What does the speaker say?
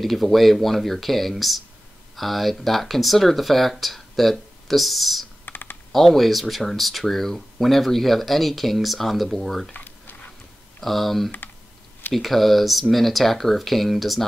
To give away one of your kings. I not considered the fact that this always returns true whenever you have any kings on the board, because minAttacker of king does not